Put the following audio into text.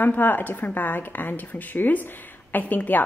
Jumper, a different bag, and different shoes, I think the